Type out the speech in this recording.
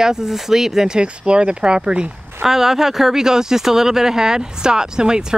Else is asleep than to explore the property. I love how Kirby goes just a little bit ahead, stops and waits for